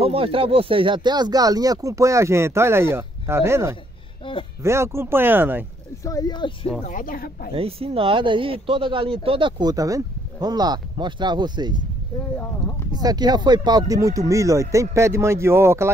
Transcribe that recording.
Vou mostrar a vocês, até as galinhas acompanham a gente, olha aí, ó. Tá vendo? Vem acompanhando aí. Isso aí é ensinada, rapaz. É ensinada aí, toda galinha, toda cor, tá vendo? Vamos lá, mostrar a vocês. Isso aqui já foi palco de muito milho, ó. Tem pé de mandioca lá.